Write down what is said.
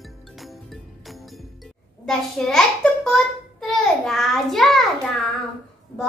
Dasharath पुत्र राजा राम।